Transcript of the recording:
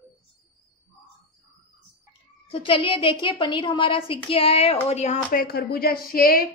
तो चलिए देखिए पनीर हमारा सिक गया है और यहाँ पे खरबूजा शेक।